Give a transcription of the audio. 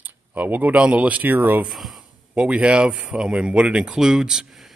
We'll go down the list here of what we have and what it includes.